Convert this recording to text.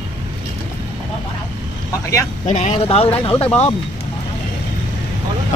Đây nè, từ từ, đang thử tay bơm.